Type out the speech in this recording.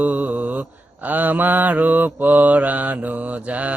আমারও পরানো।